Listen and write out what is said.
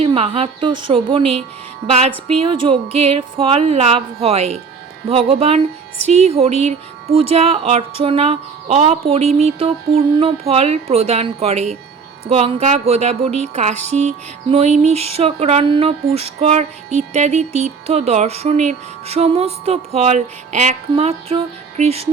মাহাত্ম্য শ্রবণে বাজপেয় যজ্ঞের ফল লাভ হয়। ভগবান শ্রীহরির পূজা অর্চনা অপরিমিত পূর্ণ ফল প্রদান করে। গঙ্গা, গোদাবরী, কাশী, নৈমিষারণ্য, পুষ্কর ইত্যাদি তীর্থ দর্শনের সমস্ত ফল একমাত্র কৃষ্ণ।